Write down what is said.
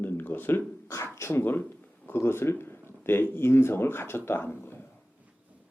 것을 갖춘 걸, 그것을 내 인성을 갖췄다 하는 거예요.